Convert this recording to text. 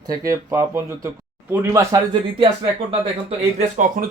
থেকে পা পর্যন্ত। পূর্ণিমা শাড়ির ইতিহাস রেকর্ড না দেখেন তো এই ড্রেস কখনো।